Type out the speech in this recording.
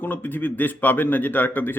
কোনো পৃথিবীর দেশ পাবেন না যেটা একটা দেশে।